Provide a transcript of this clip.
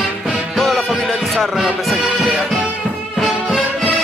Toda la familia Lizárraga presente.